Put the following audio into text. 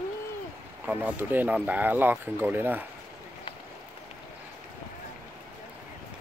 Qhov no tus dej no ntav loj kawg nkaus li na.